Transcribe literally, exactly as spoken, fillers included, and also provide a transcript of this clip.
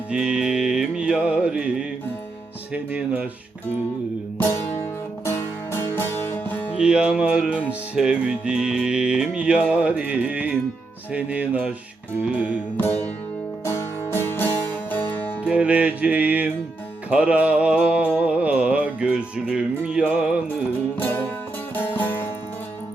Sevdiğim yarim senin aşkına. Yanarım sevdiğim yarim senin aşkına. Geleceğim kara gözlüm yanına.